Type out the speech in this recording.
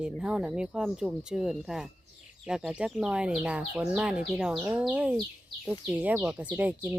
ดินเฮาน่ะมีความชุ่มชื้นค่ะ แล้วก็จักหน่อยนี่หน้าฝนมานี่พี่น้องเอ้ยทุกปียายบัวก็สิได้กิน